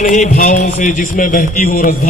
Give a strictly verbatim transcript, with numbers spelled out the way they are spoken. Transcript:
नहीं भावों से जिसमें बहती हो रसधार।